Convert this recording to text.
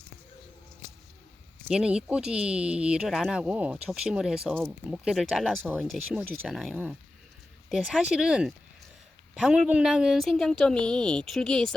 얘는 잎꽂이를 안 하고 적심을 해서 목대를 잘라서 이제 심어주잖아요. 근데 사실은 방울복랑은 생장점이 줄기에 있어.